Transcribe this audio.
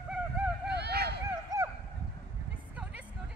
Disco, disco.